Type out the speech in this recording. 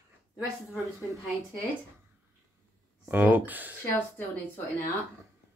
The rest of the room's been painted. Oops. Shelves still need sorting out.